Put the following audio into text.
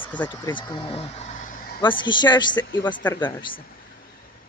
Сказати українською мовою. Восхищаешься и восторгаешься.